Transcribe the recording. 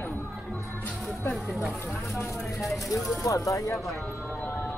15%大やばい。